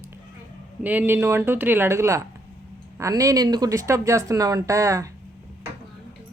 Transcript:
నేను నిన్ను 1 2 3 అడుగులా. అన్నయ్యని ఎందుకు డిస్టర్బ్ చేస్తున్నావంట?